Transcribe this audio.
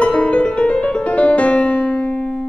(no speech)